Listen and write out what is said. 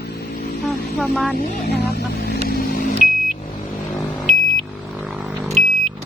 ประมาณนี้นะครับเนาะ